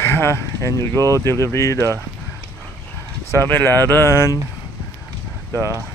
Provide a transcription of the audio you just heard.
And you go delivery the 7-Eleven, the